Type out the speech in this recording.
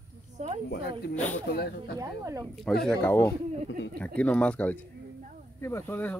Soy Hoy se acabó. Aquí nomás, Caliche. ¿Qué pasó de eso?